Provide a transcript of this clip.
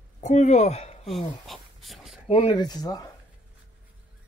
これが、すいません。女別だ。